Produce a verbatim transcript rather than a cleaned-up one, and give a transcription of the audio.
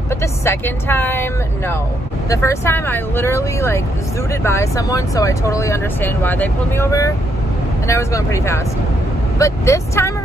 But the second time, no. The first time I literally like zooted by someone, so I totally understand why they pulled me over, and I was going pretty fast. But this time